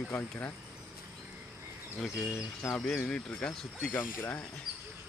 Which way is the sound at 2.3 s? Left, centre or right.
Left.